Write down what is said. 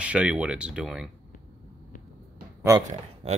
Show you what it's doing. Okay, that